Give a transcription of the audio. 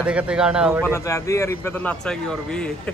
देखते गाना ऊपर नचा दी, अरे तो नाचेगी और भी।